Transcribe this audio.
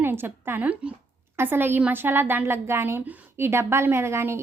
నేను చెప్తాను. అసలు ఈ మసాలా దండలకు కానీ ఈ డబ్బాల మీద కానీ.